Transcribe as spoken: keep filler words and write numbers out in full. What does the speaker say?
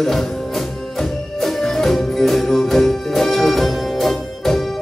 Llorar, no quiero verte llorar.